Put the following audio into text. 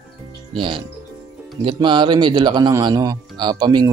Yan. Hanggat maaari may dala ka ng pamingwit.